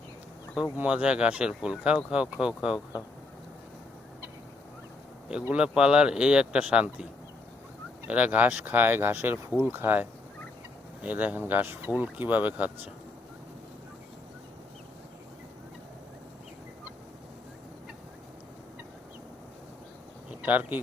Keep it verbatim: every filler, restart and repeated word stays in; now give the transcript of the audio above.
খুব মজা ঘাসের ফুল, খাও খাও খাও খাও খাও। এগুলো পালার এই একটা শান্তি। এরা ঘাস খায়, ঘাসের ফুল খায়। এই দেখেন ঘাস ফুল কিভাবে খাচ্ছে। টার্কি।